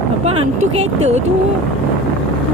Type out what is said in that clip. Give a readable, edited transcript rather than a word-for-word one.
Abang, tu kereta tu.